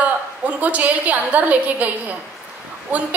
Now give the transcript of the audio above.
उनको जेल के अंदर लेके गई है। उन।